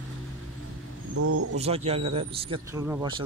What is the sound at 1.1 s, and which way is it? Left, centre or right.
Speech, right.